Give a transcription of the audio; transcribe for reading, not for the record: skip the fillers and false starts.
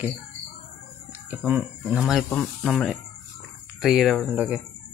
Okay, ഇപ്പം നമ്മൾ ട്രീയുടെ അവിടെ ഉണ്ട്. ഓക്കെ.